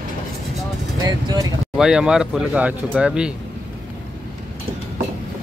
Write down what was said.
भाई हमारा फुलका आ चुका है अभी।